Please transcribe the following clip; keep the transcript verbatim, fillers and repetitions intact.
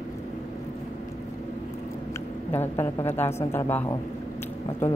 Dapat pala pagkatapos ng trabaho, matulog.